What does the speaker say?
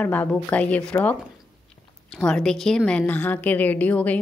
और बाबू का ये फ्रॉक। और देखिए मैं नहा के रेडी हो गई।